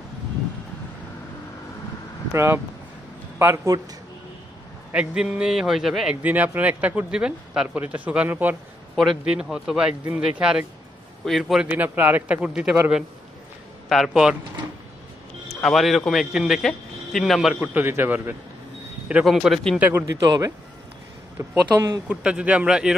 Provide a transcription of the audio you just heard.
আপনারা পার কোট একদিনেই হয়ে যাবে। একদিনে আপনারা একটা কোট দিবেন, তারপর এটা শুকানোর পর পরের দিন হয়তো বা একদিন রেখে এরপরের দিন আপনারা আরেকটা কোট দিতে পারবেন। তারপর আবার এরকম একদিন রেখে 3 নাম্বার কোটটা দিতে পারবেন। এরকম করে 3টা কোট দিতে হবে। তো প্রথম কোটটা যদি আমরা